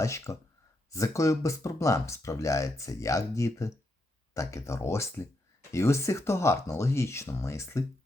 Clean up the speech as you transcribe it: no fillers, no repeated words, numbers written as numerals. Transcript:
З якою без проблем справляються як діти, так і дорослі, і усі, хто гарно логічно мислить.